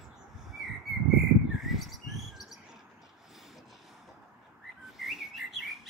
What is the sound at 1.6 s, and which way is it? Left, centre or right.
Bird, centre.